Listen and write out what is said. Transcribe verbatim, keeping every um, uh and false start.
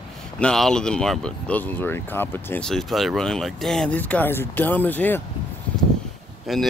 Not all of them are, but those ones were incompetent. So he's probably running like, damn, these guys are dumb as hell. And then